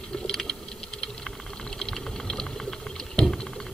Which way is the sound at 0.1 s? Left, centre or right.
Centre.